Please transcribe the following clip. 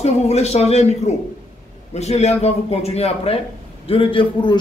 Que vous voulez changer un micro? Monsieur Léandre va vous continuer après. Jërëjëf pour.